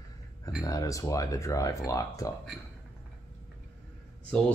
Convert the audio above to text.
And that is why the drive locked up. So we'll